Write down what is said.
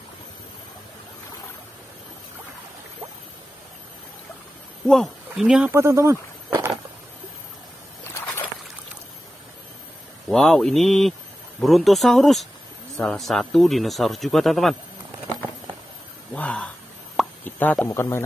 Wow, ini apa teman-teman? Wow, ini Brontosaurus. Salah satu dinosaurus juga teman-teman. Wah, kita temukan mainan.